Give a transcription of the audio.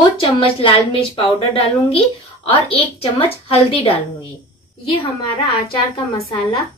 2 चम्मच लाल मिर्च पाउडर डालूंगी और 1 चम्मच हल्दी डालूंगी। ये हमारा अचार का मसाला।